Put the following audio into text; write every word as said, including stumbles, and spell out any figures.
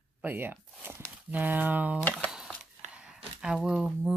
But yeah, now I will move.